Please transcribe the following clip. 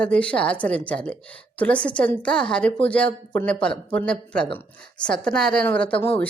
దీక్ష ఆచరించాలి. తులసి చెంత హరిపూజ పుణ్యప్రదం. సత్యనారాయణ వ్రతము.